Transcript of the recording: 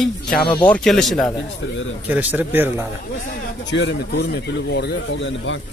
Kami bor, kelishiladi. Kelishtirib beramiz. Kelishtirib beriladi. 3,5 ming, 4 ming puli borga, qolgani bank.